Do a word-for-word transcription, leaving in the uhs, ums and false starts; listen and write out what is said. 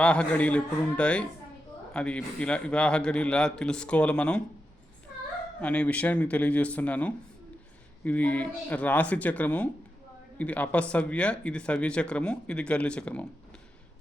వివాహ గడియలు ఎప్పుడు ఉంటాయి, అది ఇలా వివాహ గడియలు ఎలా తెలుసుకోవాలి మనం అనే విషయాన్ని మీకు తెలియజేస్తున్నాను. ఇది రాశి చక్రము, ఇది అపసవ్య, ఇది సవ్య చక్రము, ఇది గల్లి చక్రము.